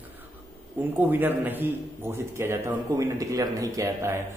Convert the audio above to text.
उनको विनर नहीं घोषित किया जाता है, उनको विनर डिक्लेयर नहीं किया जाता है।